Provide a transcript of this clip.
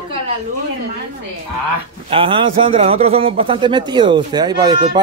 La luz, dice. Ajá, Sandra, nosotros somos bastante metidos. Usted ahí va a disculpar.